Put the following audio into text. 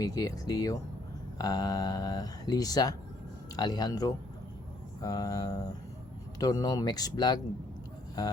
Mickey at Leo, Lisa, Alejandro, Torno Mix Vlog,